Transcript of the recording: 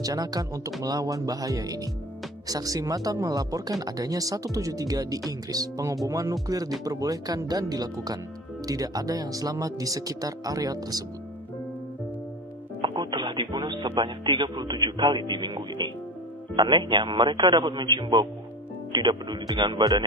Direncanakan untuk melawan bahaya ini. Saksi mata melaporkan adanya 173 di Inggris. Pengeboman nuklir diperbolehkan dan dilakukan. Tidak ada yang selamat di sekitar area tersebut. Aku telah dibunuh sebanyak 37 kali di minggu ini. Anehnya, mereka dapat mencium bauku. Tidak peduli dengan badannya.